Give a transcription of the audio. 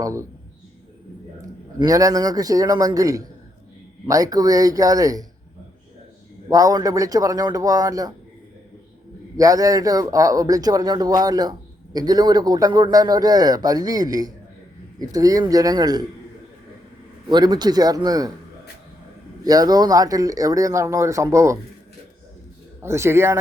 ഇങ്ങനെ നിങ്ങൾക്ക് ചെയ്യണമെങ്കിൽ മൈക്ക് ഉപയോഗിക്കാതെ വാ കൊണ്ട് വിളിച്ച് പറഞ്ഞുകൊണ്ട് പോകാമല്ലോ, ജാഥയായിട്ട് വിളിച്ച് പറഞ്ഞുകൊണ്ട് പോകാമല്ലോ. എങ്കിലും ഒരു കൂട്ടം കൂടുന്നതിനൊരു പരിധിയില്ലേ? ഇത്രയും ജനങ്ങൾ ഒരുമിച്ച് ചേർന്ന് ഏതോ നാട്ടിൽ എവിടെയോ നടന്ന ഒരു സംഭവം അത് ശരിയാണ്.